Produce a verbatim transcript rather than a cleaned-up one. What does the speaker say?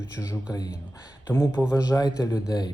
В чужу країну. Тому поважайте людей.